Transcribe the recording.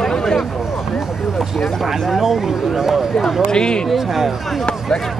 I know you. Gene. Next.